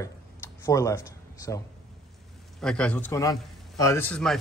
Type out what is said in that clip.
Four left, so. All right, guys, what's going on? This is my